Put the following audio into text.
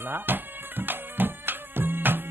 ना।